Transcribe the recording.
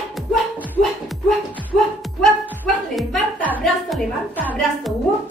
Levanta brazo, levanta brazo.